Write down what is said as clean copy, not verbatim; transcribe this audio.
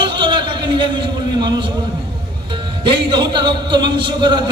তোরা কাকে নিরামিষ বলবি, মানুষ বলবি? এই দেহটা রক্ত মাংস করা।